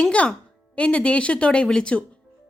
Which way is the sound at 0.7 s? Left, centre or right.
Left.